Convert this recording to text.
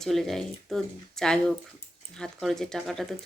চলে যায়। তো যাই হোক, হাত খরচের টাকাটা তো।